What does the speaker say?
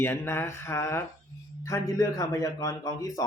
ยญนะครับ ท่านที่เลือกคำพยากรณ์กองที่